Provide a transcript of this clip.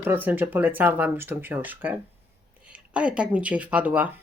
Procent, że polecałam Wam już tą książkę, ale tak mi dzisiaj wpadła.